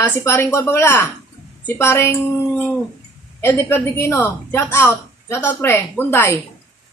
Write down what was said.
Si paring ko pala. Si paring LD Perdiquino. Shout out. Shout out pre. Bunday.